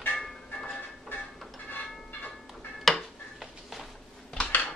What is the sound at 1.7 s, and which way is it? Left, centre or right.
Train, left.